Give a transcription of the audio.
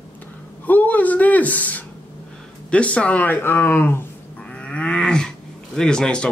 Who is this? This sound like, I think his name starts